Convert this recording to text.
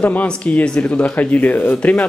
Даманский ездили туда, ходили. Тремя